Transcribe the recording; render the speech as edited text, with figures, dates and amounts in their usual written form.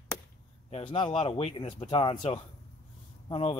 Yeah, there's not a lot of weight in this baton, so I don't know if